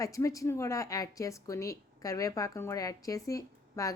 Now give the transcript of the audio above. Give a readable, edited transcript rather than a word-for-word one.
పచ్చిమిర్చిని కూడా యాడ్ చేసుకుని కరివేపాకును కూడా యాడ్ చేసి బాగా.